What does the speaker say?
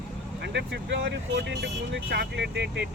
అంటే ఫిబ్రవరి 14 ముందు chocolate day, teddy.